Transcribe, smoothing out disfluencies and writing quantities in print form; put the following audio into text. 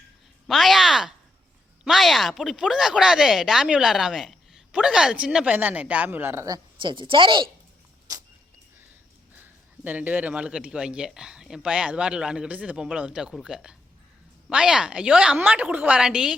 மாயா மாயா புடுங்க கூடாது, டாமி விளாட்றான் அவன். புடுங்காது, சின்ன பையன் தானே, டாமி விளாட்றான். சரி சரி சரி. இந்த ரெண்டு பேரும் மழு கட்டிக்குவாங்க. என் பையன் அது பாட்டில் விளாண்டுக்கிட்டு இந்த பொம்பளை வந்துட்டா குறுக்க. மாயா, ஐயோ அம்மாட்ட கொடுக்க வராண்டி.